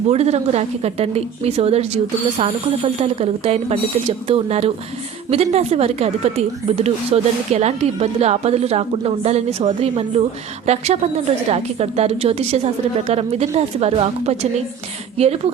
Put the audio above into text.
బూడిద రంగు రాఖీ కట్టండి. మీ సోదరుడి జీవితంలో సానుకూల ఫలితాలు కలుగుతాయని పండితులు చెప్తూ ఉన్నారు. మిథున రాశి వారికి అధిపతి బుధుడు. సోదరునికి ఎలాంటి ఇబ్బందులు ఆపదలు రాకుండా ఉండాలని సోదరీమణులు రక్షాబంధన్ రోజు రాఖీ కడతారు. జ్యోతిష్య శాస్త్రం ప్రకారం మిథున రాశి వారు ఆకుపచ్చని, ఎరుపు